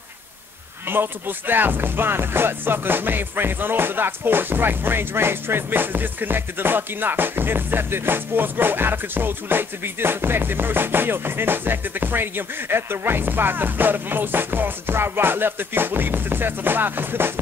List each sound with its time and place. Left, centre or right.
0.8 s speech: right